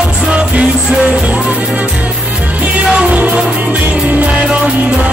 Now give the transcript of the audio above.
Zou ik zeggen, jouw in mijn.